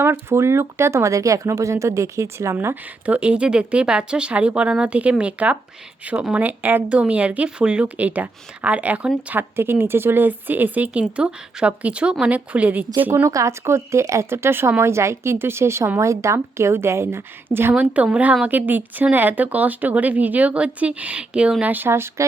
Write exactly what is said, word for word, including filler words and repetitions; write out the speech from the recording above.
আমার ফুল লুকটা তোমাদেরকে এখনও পর্যন্ত দেখিয়েছিলাম না। তো এই যে দেখতেই পাচ্ছ, শাড়ি পরানো থেকে মেকআপ মানে একদমই আর কি ফুল লুক এইটা। আর এখন ছাদ থেকে নিচে চলে এসেছি, এসেই কিন্তু সব কিছু মানে খুলে দিচ্ছি। যে কোনো কাজ করতে এতটা সময় যায়, কিন্তু সে সময়ের দাম কেউ দেয় না। যেমন তোমরা আমাকে দিচ্ছ না, এত কষ্ট করে ভিডিও করছি, কেউ না সাবস্ক্রাইব।